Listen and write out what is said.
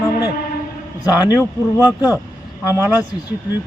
जाणीवपूर्वक आम्हाला CCTV.